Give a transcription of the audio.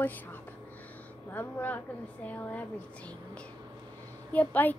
Shop. I'm not gonna sell everything. Yep, I